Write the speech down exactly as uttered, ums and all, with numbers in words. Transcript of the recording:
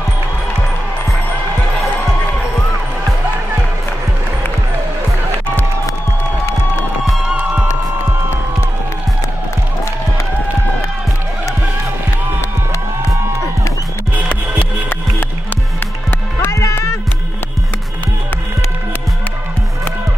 Hajrá!